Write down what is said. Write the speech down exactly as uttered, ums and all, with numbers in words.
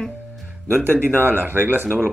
No entendí nada de las reglas y no me lo